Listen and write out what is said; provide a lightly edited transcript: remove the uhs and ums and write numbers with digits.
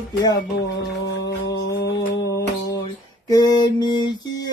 Ti amor, que mi.